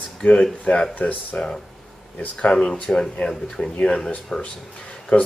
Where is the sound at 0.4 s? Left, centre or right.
Left.